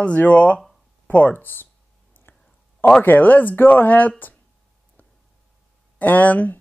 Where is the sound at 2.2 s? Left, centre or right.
Left.